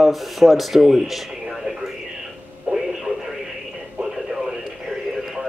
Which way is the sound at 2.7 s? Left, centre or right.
Right.